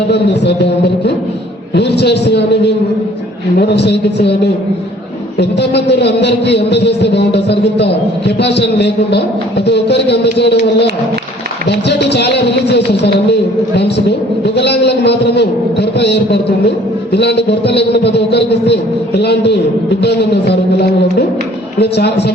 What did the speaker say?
Sir అందరికీ wheel chairs కానీ, motor cycles కానీ ఎంతమంది అందరికీ అందజేస్తే బాగుంటుంది సార్. ఇంత కెపాసిటీ లేకుండా ప్రతి ఒక్కరికి అందజేయడం వల్ల బడ్జెట్ చాలా రిలీజ్ చేస్తారు సార్ అన్ని ఫండ్స్కు. వికలాంగులకు మాత్రము కొరత ఏర్పడుతుంది. ఇలాంటి కొరత లేకుండా ప్రతి ఒక్కరికి ఇస్తే ఎలాంటి ఇబ్బంది ఉండదు సార్ వికలాంగులకు. ఇంకా చాలా.